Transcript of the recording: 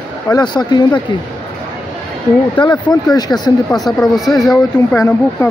Olha só que lindo aqui. O telefone que eu esquecendo de passar para vocês é 81 Pernambuco.